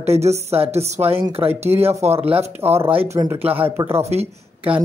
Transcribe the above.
Satisfying criteria for left or right ventricular hypertrophy can